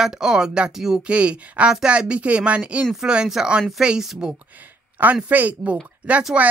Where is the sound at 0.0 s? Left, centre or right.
Centre.